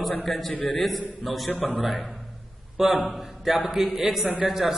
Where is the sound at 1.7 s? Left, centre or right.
Right.